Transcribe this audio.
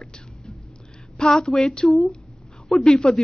Pathway 2 would be for the